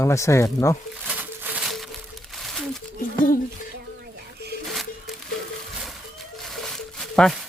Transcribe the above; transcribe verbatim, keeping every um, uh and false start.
ลังละแสนเนาะ ไป.